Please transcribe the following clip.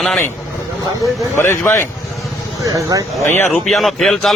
નાણી પરેશભાઈ, અહીંયા રૂપિયાનો ખેલ ચાલે.